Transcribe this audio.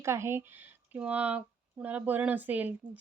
आहे किंवा कुणाला बरं नसेल.